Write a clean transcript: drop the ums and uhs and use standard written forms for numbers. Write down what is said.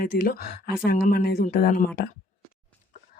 పంచాయతీలో ఆ సంఘం అనేది ఉంటుంది అన్నమాట.